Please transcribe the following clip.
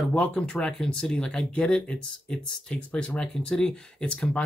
Welcome to Raccoon City. Like, I get it. It's takes place in Raccoon City. It's combined.